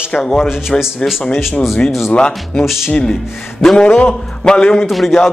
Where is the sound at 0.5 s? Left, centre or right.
Centre.